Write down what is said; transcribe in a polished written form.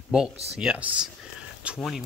Bolts, yes. 21.